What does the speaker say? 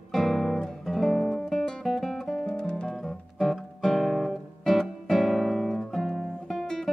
(no speech)